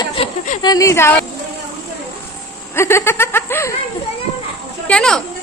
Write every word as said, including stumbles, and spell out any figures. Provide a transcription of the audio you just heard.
নিয়ে যাও। কেন?